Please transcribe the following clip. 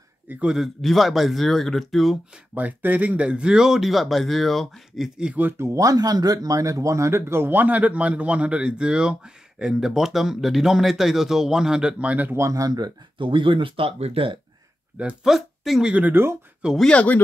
Equal to divide by 0 equal to 2 by stating that 0 divided by 0 is equal to 100 minus 100, because 100 minus 100 is 0, and the bottom, the denominator is also 100 minus 100. So we're going to start with that. The first thing we're going to do, so we are going to